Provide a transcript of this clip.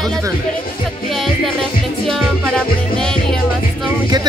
Las diferentes actividades de reflexión para aprender y demás. Todo muy ¿Qué te